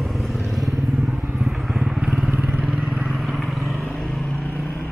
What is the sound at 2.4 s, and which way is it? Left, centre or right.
Vehicle, right.